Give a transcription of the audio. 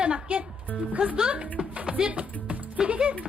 Gel. Kız dur. Gel gel gel.